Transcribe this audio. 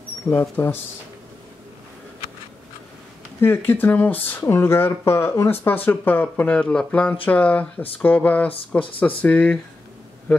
Latas. Y aquí tenemos un lugar, un espacio para poner la plancha, escobas, cosas así.